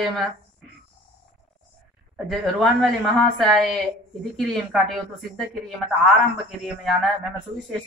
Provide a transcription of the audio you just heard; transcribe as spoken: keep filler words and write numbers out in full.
රුවන්වැලි මහා සෑයේ ඉදිකිරීම් කටයුතු සිද්ධ කිරීමට ආරම්භ කිරීම යන මෙම සුවිශේෂ.